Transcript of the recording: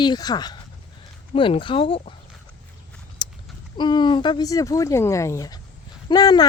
ค่ะ เหมือนเขา ป้าพิชจะพูดยังไงอะ หน้าน้